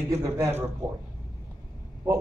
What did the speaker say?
Give their bad report. But